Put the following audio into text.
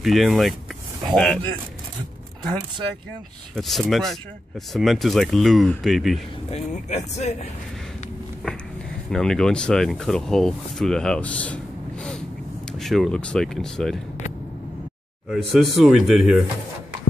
Be in like that. Hold it for 10 seconds. That cement is like lube, baby. And that's it. Now I'm gonna go inside and cut a hole through the house. I'll show you what it looks like inside. Alright, so this is what we did here.